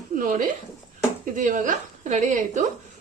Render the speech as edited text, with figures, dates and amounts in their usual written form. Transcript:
ನೋಡಿ, ಇದು ಇವಾಗ ರೆಡಿ ಆಯಿತು.